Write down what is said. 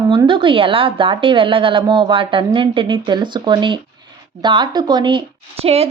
ముందుకు ఎలా దాటి వెళ్ళగలమో వాటన్నింటినీ తెలుసుకొని దాటుకొని. చేదు.